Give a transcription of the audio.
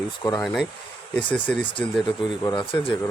Use করা হয় নাই, এসএস এর স্টিল দিয়ে এটা তৈরি করা আছে, যে কারণে।